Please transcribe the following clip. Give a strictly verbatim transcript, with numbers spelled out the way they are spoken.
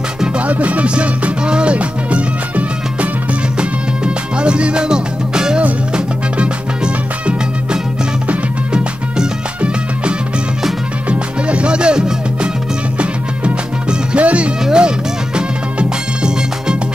وعرف الكبشة آري عرف لي ماما. يا خالد وكريم.